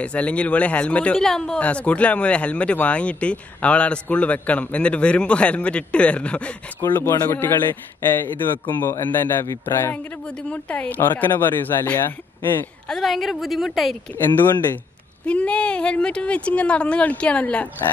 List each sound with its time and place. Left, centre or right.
0.0 s speech: centre
1.1 s speech: centre
6.8 s a man's voice: left
10.2 s speech: centre
11.0 s speech: left
12.8 s a woman's voice: centre
15.2 s speech: centre